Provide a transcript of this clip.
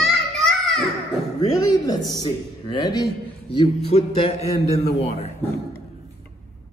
No! Really? Let's see. Ready? You put that end in the water.